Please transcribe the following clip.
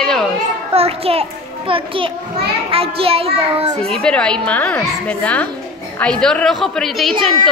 Dos. Porque aquí hay dos. Sí, pero hay más, ¿verdad? Hay dos rojos, pero yo te he dicho en